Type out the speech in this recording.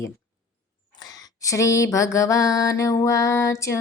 શ્રી ભગવાન ઉવાચ.